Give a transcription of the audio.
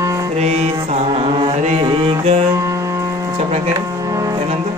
रे सा रे ग, अशा प्रकारे. त्यानंतर.